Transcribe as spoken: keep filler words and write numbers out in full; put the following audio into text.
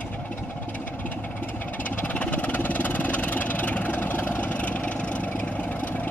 (no speech)